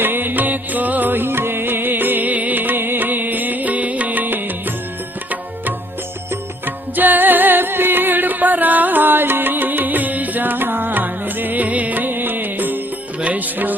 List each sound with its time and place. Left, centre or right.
0.0 s music: right
6.7 s music: right